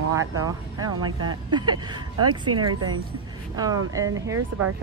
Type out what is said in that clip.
A lot though. I don't like that. I like seeing everything. And here's the bar.